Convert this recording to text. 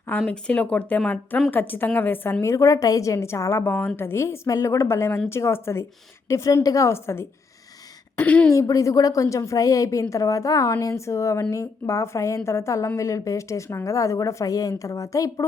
ఆ మిక్సీలో కొడితే మాత్రం ఖచ్చితంగా వేస్తాను. మీరు కూడా ట్రై చేయండి, చాలా బాగుంటుంది. స్మెల్ కూడా భలే మంచిగా వస్తుంది, డిఫరెంట్గా వస్తుంది. ఇప్పుడు ఇది కూడా కొంచెం ఫ్రై అయిపోయిన తర్వాత ఆనియన్స్ అవన్నీ బాగా ఫ్రై అయిన తర్వాత అల్లం వెల్లుల్లి పేస్ట్ వేసినాం కదా, అది కూడా ఫ్రై అయిన తర్వాత ఇప్పుడు.